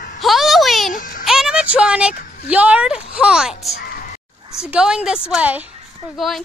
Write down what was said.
Halloween animatronic yard haunt. So going this way, we're going.